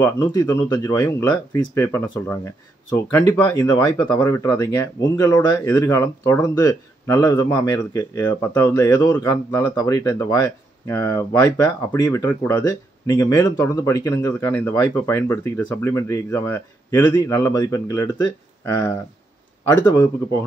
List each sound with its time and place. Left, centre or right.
0.0 s speech: centre